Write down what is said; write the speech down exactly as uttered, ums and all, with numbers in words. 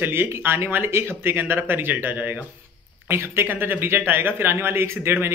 चलिए कि आने वाले एक हफ्ते के अंदर आपका रिजल्ट आ जाएगा। एक हफ्ते के अंदर जब रिजल्ट आएगा, फिर आने वाले एक से डेढ़ महीने।